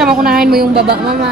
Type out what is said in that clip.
Unahin mo yung baba, mama.